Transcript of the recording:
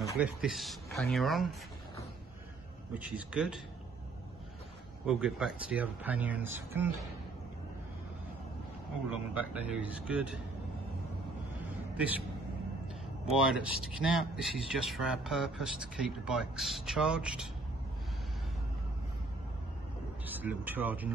I've left this pannier on, which is good. We'll get back to the other pannier in a second. All along the back there is good. This wire that's sticking out, this is just for our purpose to keep the bikes charged. Just a little charging